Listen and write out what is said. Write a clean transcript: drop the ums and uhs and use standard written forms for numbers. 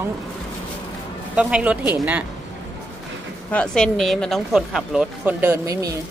ต้องให้รถเห็นน่ะ เพราะเส้นนี้มันต้องคนขับรถ คนเดินไม่มี